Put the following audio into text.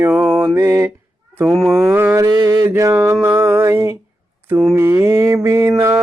তোমারে জানাই, তুমি বিনা।